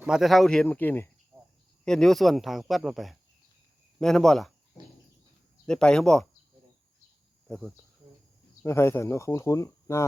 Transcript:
มาแต่ท่าอุเทนเมื่อกี้นี่ เห็นอยู่ส่วนทางปัดมาไป แม่นบ่ล่ะ ได้ไปหรือบ่ ไปพุ่น ไม่ไปสันเนาะ คุ้นๆ หน้า